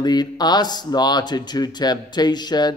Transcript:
Lead us not into temptation,